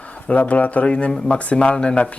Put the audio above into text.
Laboratoryjnym maksymalne napięcie.